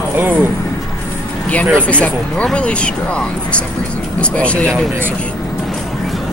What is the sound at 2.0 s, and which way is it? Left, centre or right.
Speech, centre.